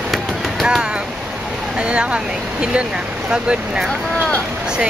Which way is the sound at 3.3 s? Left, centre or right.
Centre.